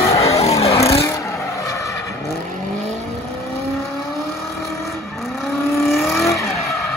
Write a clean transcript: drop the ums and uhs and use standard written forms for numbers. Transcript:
(no speech)